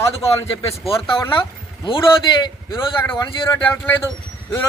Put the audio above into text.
ఆదుకోవాలని చెప్పేసి కోరుతా ఉన్నాం. మూడోది, ఈరోజు అక్కడ 108 వెళ్ళట్లేదు. ఈరోజు.